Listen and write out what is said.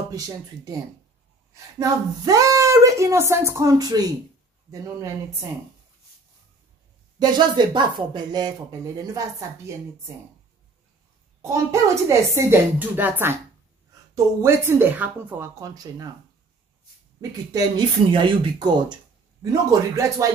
Patient with them. Na very innocent country. They no know anything. They just dey baff for belle, for belle. They never sabi anything. Compare wetin they say dem do that time to wetin dey happen for our country now. Make you tell me if na you be God, you no go regret why.